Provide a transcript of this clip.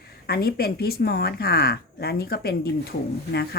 อันนี้เป็น peat moss ค่ะ และอันนี้ก็เป็นดินถุงนะคะ